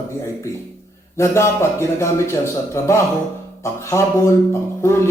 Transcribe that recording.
VIP na dapat ginagamit yan sa trabaho, panghabol, panghuli.